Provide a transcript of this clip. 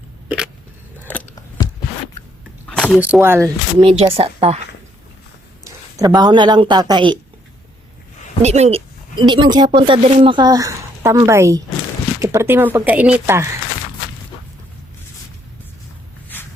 As usual, medyas sa ta. Trabaho na lang ta kay di man gihapon ta diri makatambay. Kay parte man pagkainita.